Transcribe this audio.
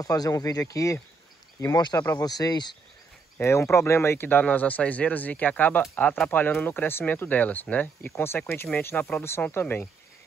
Vou fazer um vídeo aqui e mostrar para vocês um problema aí que dá nas açaizeiras e que acaba atrapalhando no crescimento delas, né? E consequentemente na produção também.